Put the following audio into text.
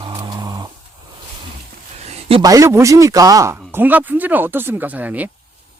이거 말려 보시니까 건강 품질은 어떻습니까, 사장님?